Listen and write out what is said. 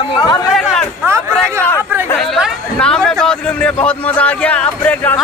नाम में बहुत घूमने बहुत मजा आ गया। अब ब्रेक डांस।